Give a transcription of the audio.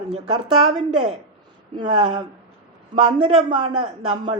കർത്താവിന്റെ മന്ദിരമാണ് നമ്മൾ.